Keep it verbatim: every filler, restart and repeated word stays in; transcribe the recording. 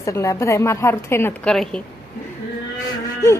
એટલે બધા મારે સારું થઈને જ કરે છે.